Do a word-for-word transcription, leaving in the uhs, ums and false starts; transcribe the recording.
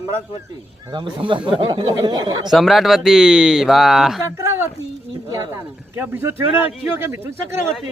સમ્રાટવતી, વાહ. ચક્રવર્તી ઈ કહેતા ને. કે બીજો થયો ને થયો કે મિથુન ચક્રવર્તી.